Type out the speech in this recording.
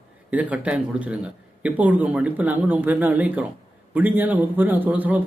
இதை கட்டாயம் கொடுத்துருங்க. எப்போ கொடுக்க மாட்டோம்? இப்போ நாங்கள் நம்ம பெருநாள் இருக்கிறோம். விடிஞ்சால் நமக்கு பெருநாள் தொழ.